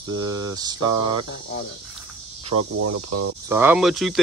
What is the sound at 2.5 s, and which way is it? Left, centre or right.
Speech, right.